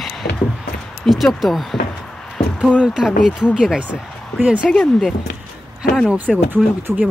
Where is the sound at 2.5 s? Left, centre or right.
Centre.